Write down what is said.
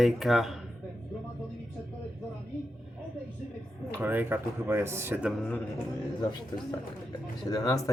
Kolejka tu chyba jest 7, zawsze to jest tak, 17.